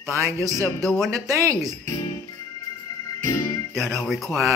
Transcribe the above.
Find yourself doing the things that are required.